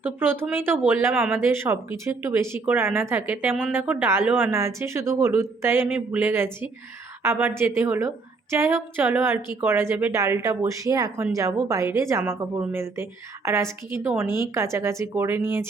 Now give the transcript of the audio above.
তো প্রথমেই তো বললাম আমাদের সব কিছু একটু বেশি করে আনা থাকে, তেমন দেখো ডালও আনা আছে, শুধু হলুদটাই আমি ভুলে গেছি, আবার যেতে হলো। যাই হোক চলো আর কি করা যাবে, ডালটা বসিয়ে এখন যাব বাইরে জামা কাপড় মেলতে। আর আজকে কিন্তু অনেক কাছাকাছি করে নিয়েছি।